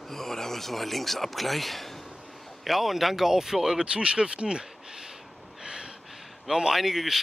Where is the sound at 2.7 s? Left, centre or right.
Centre.